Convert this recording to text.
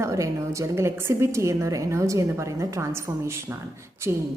ഒരു എനർജി അല്ലെങ്കിൽ എക്സിബിറ്റ് ചെയ്യുന്ന ഒരു എനർജി എന്ന് പറയുന്നത് ട്രാൻസ്ഫോർമേഷനാണ്, ചേഞ്ച്.